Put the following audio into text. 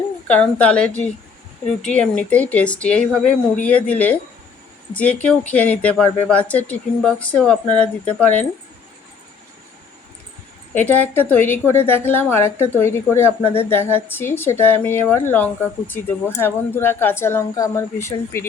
কারণ তালের রুটি এমনিতেই টেস্টি। এইভাবে মুড়িয়ে দিলে যে কেউ খেয়ে নিতে পারবে। বাচ্চার টিফিন বক্সেও আপনারা দিতে পারেন। এটা একটা তৈরি করে দেখালাম, আর একটা তৈরি করে আপনাদের দেখাচ্ছি। সেটা আমি এবার লঙ্কা কুচি দেবো। হ্যাঁ বন্ধুরা, কাঁচা লঙ্কা আমার ভীষণ প্রিয়।